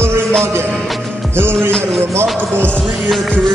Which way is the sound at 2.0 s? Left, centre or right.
Right.